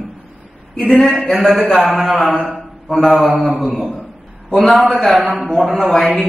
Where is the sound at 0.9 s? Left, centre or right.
Centre.